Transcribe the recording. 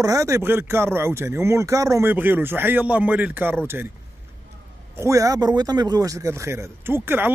هذا يبغي لك كارو عاوتاني، ومول الكارو ما يبغيلوش، وحي الله مالي الكارو ثاني. خويا برويطه ما يبغيوهاش لك هذا الخير هذا، توكل على.